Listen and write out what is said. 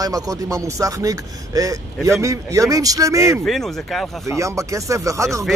מכות עם המוסכניק, ימים שלמים. הבינו, זה קהל חכם. וים בכסף, ואחר כך.